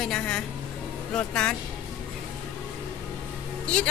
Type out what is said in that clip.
นะคะ โลตัส Eat.